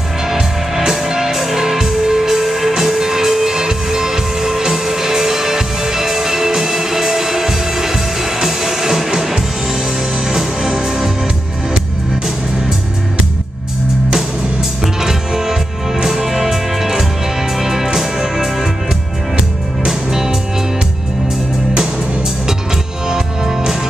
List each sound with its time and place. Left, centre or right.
0.3 s music: centre
15.0 s music: centre
19.9 s music: centre
23.0 s music: centre